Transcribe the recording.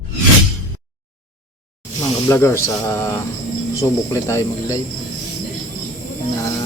Mga ka-vloggers, subok ulit tayo mag-live. Na.